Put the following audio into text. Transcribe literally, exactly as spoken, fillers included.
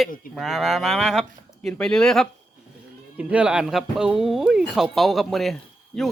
มามามามาครับ กินไปเรื่อยๆครับ กินเทื่อละอันครับโอ้ยเข่าเปาครับมื้อนี้อยู่